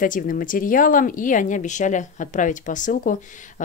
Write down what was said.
Материалом, и они обещали отправить посылку.